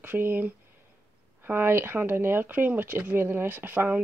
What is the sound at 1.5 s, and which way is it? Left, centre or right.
Speech, right.